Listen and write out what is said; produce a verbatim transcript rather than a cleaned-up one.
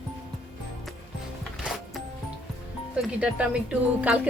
তো গিটারটা আমি একটু কালকে।